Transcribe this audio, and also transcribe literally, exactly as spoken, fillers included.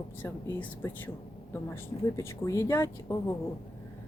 Хлопцям і спечу домашню випічку. Їдять ого-го.